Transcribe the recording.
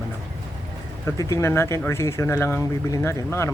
Ano. So titingnan natin or sisiw na lang ang bibili natin. Mga.